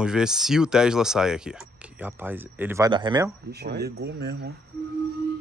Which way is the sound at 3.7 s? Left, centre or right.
Right.